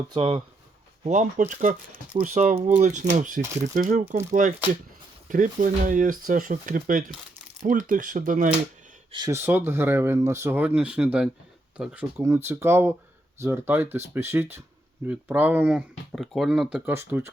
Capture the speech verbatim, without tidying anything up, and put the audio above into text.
Ця лампочка уся вулична, всі кріпежі в комплекті. Кріплення є, це що кріпить. Пультик ще до неї шістсот гривень на сьогоднішній день. Так що, кому цікаво, звертайтесь, пишіть, відправимо. Прикольна така штучка.